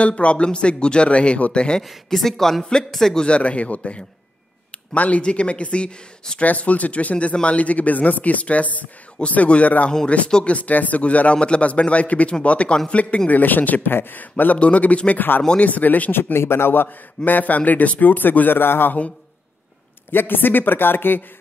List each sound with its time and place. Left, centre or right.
0.0 s a man's voice: left
2.0 s speech: centre
3.3 s speech: left
5.2 s a man's voice: left
6.4 s a man's voice: left
12.9 s speech: left
13.3 s a man's voice: left
15.1 s a man's voice: left
15.6 s a man's voice: left
16.3 s a man's voice: left
17.2 s a man's voice: left
18.6 s a man's voice: left
20.1 s a man's voice: left